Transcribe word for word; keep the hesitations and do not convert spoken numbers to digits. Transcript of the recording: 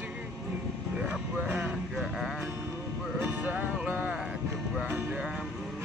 Apakah aku bersalah kepadamu?